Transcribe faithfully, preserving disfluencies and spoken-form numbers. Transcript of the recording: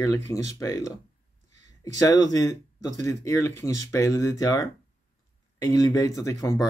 Eerlijk gingen spelen. Ik zei dat we, dat we dit eerlijk gingen spelen dit jaar. En jullie weten dat ik van Bar.